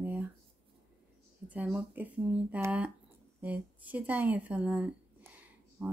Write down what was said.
잘 먹겠습니다. 네, 시장에서는.